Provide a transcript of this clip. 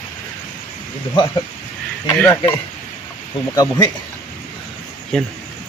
Duha. Tira kay kung makabuhi. Yan.